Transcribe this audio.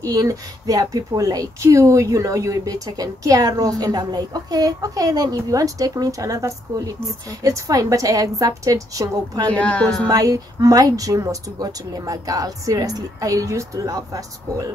In, there are people like you, you know, you will be taken care of. And I'm like, okay, then if you want to take me to another school, it's fine. But I accepted Shingo Upande because my dream was to go to Lema Girls. Seriously, I used to love that school.